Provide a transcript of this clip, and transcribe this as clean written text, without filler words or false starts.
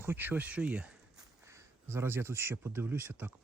Хоч щось що є. Зараз я тут ще подивлюся так.